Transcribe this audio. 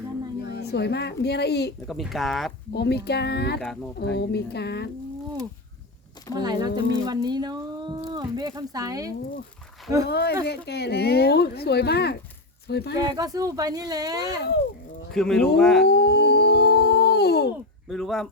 สวยมาก มีอะไรอีก แล้วก็มีการ์ด โอ้มีการ์ด มีการ์ดมอบให้ โอ้มีการ์ด เมื่อไหร่เราจะมีวันนี้เนาะเบ้คำใส โอ้ยเบี้ยแก่ โอ้ แล้ว โหสวยมาก สวยมาก แกก็สู้ไปนี่แหละ คือไม่รู้ว่า โอ้ ไม่รู้ว่า